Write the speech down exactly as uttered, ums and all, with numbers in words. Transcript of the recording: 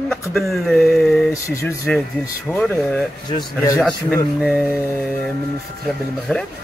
قبل آه، شي جوج ديال الشهور آه، جوج ديال الشهور. رجعت من آه، من فترة بالمغرب.